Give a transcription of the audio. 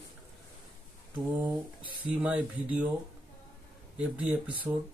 To see my video every episode.